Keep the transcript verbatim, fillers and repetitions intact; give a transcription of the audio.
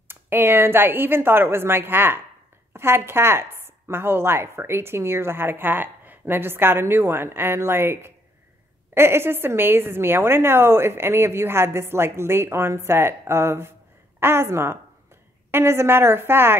And I even thought it was my cat. I've had cats my whole life. For eighteen years, I had a cat, and I just got a new one. And like, it, it just amazes me. I wanna know if any of you had this like late onset of asthma. And as a matter of fact,